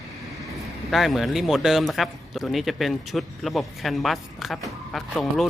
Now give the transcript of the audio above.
ได้เหมือนรีโมทเดิมนะครับ ตัวนี้จะเป็นชุดระบบ CAN bus นะครับปลั๊กตรงรุ่น